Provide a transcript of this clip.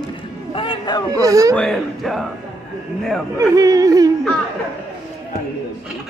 I ain't never going nowhere with y'all. Never. I love you.